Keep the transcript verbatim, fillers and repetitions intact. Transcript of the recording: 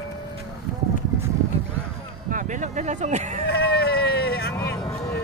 Nah, belok dah langsung. Hei, angin.